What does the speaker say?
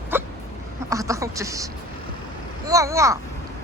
아, 딸꾹질. 씨. 우와, 우와.